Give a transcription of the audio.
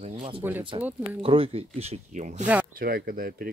Более плотная. Кройкой и шитьем. Да. Вчера, когда я